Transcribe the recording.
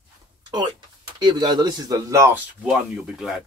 All right, here we go. This is the last one, you'll be glad.